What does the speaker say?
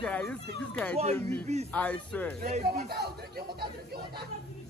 Guy, this guy gave me. I swear. Drink your water, drink your water, drink your water.